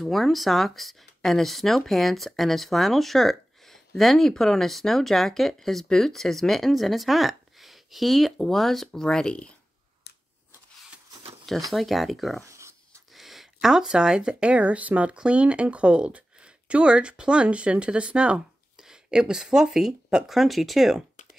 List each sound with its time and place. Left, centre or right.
0.0 s speech: centre
10.1 s scissors: left
11.7 s speech: centre
12.4 s a sound: centre
13.1 s speech: centre